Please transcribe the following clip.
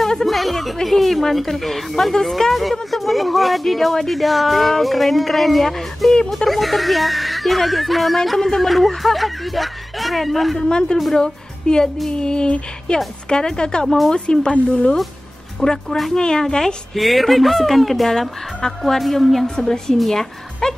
Sama Snail, lihat, wih, mantul, mantul sekali teman-teman. Wadidaw, wadidaw, keren-keren ya. Wih, muter-muter dia. Dia ngajak Snail main teman-teman. Wadidaw, keren, mantul-mantul bro. Lihat nih. Yuk, sekarang kakak mau simpan dulu kura-kuranya ya guys. Kita masukkan ke dalam akuarium yang sebelah sini ya.